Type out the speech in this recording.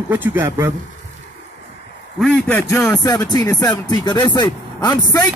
What you got, brother? Read that John 17 and 17, because they say, I'm Satan.